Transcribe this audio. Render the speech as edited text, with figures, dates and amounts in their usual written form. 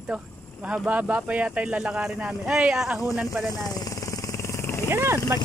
Ito, mahaba-haba pa yata yung lalakarin namin. Ay, aahunan pala namin. Halika na, mag